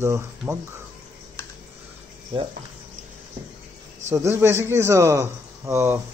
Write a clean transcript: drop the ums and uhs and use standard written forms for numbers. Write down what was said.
The mug. Yeah. So this basically is a